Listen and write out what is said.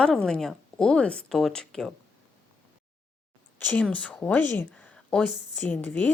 Забарвлення у листочків. Чим схожі ось ці дві